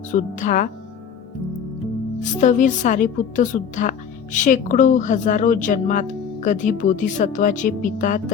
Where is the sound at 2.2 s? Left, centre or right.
Centre.